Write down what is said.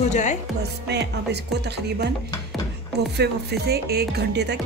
हो जाए। बस मैं अब इसको तकरीबन वक्फे वक्फे से 1 घंटे तक।